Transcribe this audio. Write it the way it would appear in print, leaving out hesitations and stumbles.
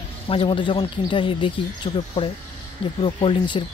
মাঝে মধ্যে যখন কিনতে আসি দেখি চোখে পড়ে যে পুরো কোল্ড ড্রিঙ্কসের।